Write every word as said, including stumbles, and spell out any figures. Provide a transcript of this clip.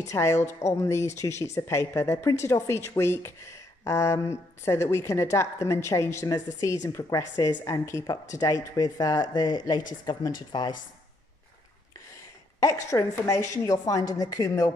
Detailed on these two sheets of paper. They're printed off each week um, so that we can adapt them and change them as the season progresses and keep up to date with uh, the latest government advice. Extra information you'll find in the Combe Mill.